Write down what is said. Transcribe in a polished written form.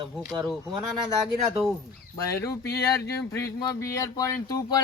હું કરું? સોનાના દાગીના ધોઉં. બૈરું પિયર જેમ ફ્રીજમાં બિયર પડીને તું પણ.